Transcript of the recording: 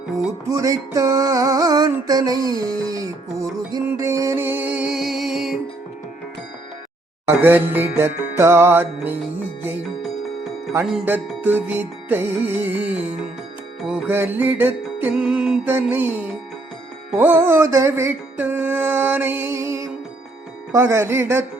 கூற்றுரைத்தான் தனை கூறுகின்றேனே. அகலிடத்தார் மெய்யை அண்டத்து வித்தை புகலிடத்தின்தனை போதவிட்டானை பகலிடத்.